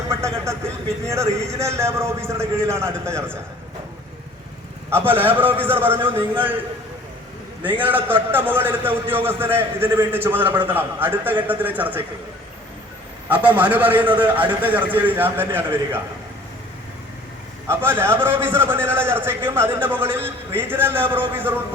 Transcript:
ഘട്ടത്തിൽ പിന്നീട് regional labour ഓഫീസറുടെ കീഴിലാണ് അടുത്ത ചർച്ച. അപ്പൊ ലേബർ ഓഫീസർ പറഞ്ഞു, നിങ്ങൾ നിങ്ങളുടെ തൊട്ട മുകളിലത്തെ ഉദ്യോഗസ്ഥനെ ഇതിനു വേണ്ടി ചുമതലപ്പെടുത്തണം അടുത്ത ഘട്ടത്തിലെ ചർച്ചയ്ക്ക്. അപ്പൊ മനു പറയുന്നത് അടുത്ത ചർച്ചയിൽ ഞാൻ തന്നെയാണ് വരിക. അപ്പൊ ലേബർ ഓഫീസറുടെ മുന്നിലുള്ള ചർച്ചയ്ക്കും അതിന്റെ മുകളിൽ regional labour officer.